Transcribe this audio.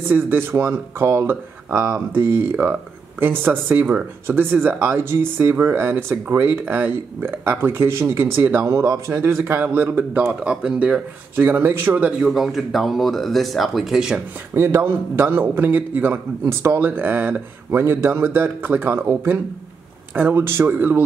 This is this one called the InstaSaver. So this is an IG Saver, and it's a great application. You can see a download option, and there's a kind of little bit dot up in there. So you're gonna make sure that you're going to download this application. When you're done opening it, you're gonna install it, and when you're done with that, click on open, and it will show.